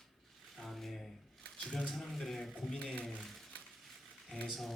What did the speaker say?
그다음에 주변 사람들의 고민에 대해서.